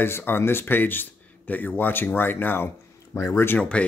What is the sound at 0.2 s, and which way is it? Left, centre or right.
Speech, left.